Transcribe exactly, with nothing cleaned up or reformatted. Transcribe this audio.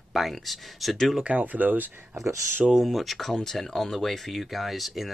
Banks. So do look out for those. I've got so much content on the way for you guys in the